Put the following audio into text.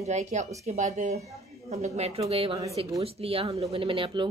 Enjoy किया। उसके बाद हम लोग मेट्रो गए, वहाँ से गोश्त लिया हम लोगों ने। मैंने आप लोगों।